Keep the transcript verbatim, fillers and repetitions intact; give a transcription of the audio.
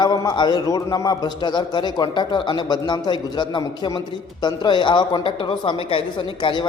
બનાવવામાં આવેલ રોડનામાં ભ્રષ્ટાચાર કરે કોન્ટ્રાક્ટર અને બદનામ થાય ગુજરાતના મુખ્યમંત્રી. તંત્રએ આવા કોન્ટ્રાક્ટરો સામે કાયદેસરની કાર્યવાહી.